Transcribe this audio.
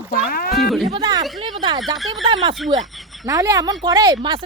বোধহয় আসলে বোধহয় যাতে বোধহয় মাছুয়া, না হলে এমন করে মাছ।